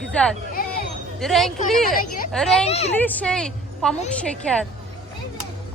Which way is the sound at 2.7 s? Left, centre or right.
Centre.